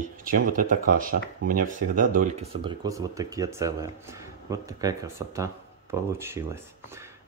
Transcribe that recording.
Чем вот эта каша. У меня всегда дольки с абрикос вот такие целые. Вот такая красота получилась.